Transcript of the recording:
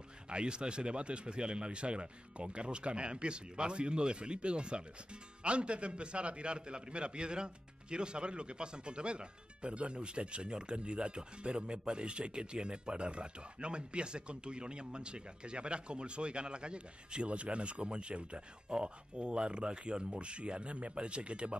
Ahí está ese debate especial en La Bisagra con Carlos Cano. Empiezo yo, ¿vale? Haciendo de Felipe González. Antes de empezar a tirarte la primera piedra, quiero saber lo que pasa en Pontevedra. Perdone usted, señor candidato, pero me parece que tiene para rato. No me empieces con tu ironía manchega, que ya verás cómo el PSOE gana la gallega. Si las ganas como en Ceuta o la región murciana, me parece que te va.